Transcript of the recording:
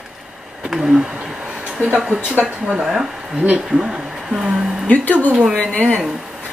이거만 가지고. 여기다 고추 같은 거 넣어요? 왜 냈지만. 유튜브 보면은.